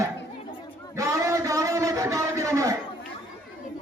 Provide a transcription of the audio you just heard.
गावागावामध्ये कार्यक्रम आहे.